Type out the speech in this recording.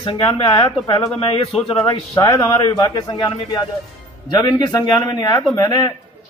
संज्ञान में आया तो पहले तो मैं ये सोच रहा था कि शायद हमारे विभाग के संज्ञान में भी आ जाए। जब इनकी संज्ञान में नहीं आया तो मैंने